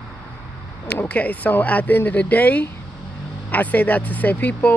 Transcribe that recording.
Okay, so at the end of the day, I say that to say, people,